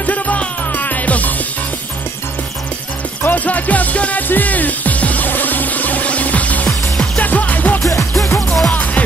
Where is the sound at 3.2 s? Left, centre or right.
Left.